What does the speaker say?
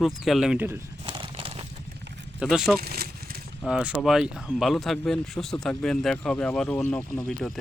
Group care লিমিটেডের। তো দর্শক, সবাই ভালো থাকবেন, সুস্থ থাকবেন। দেখা হবে আবারও অন্য কোনো ভিডিওতে।